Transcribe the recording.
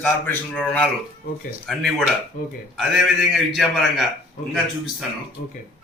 Corporation రుణాలు అన్ని కూడా. అదే విధంగా విద్యాపరంగా ఇంకా చూపిస్తాను. ఓకే.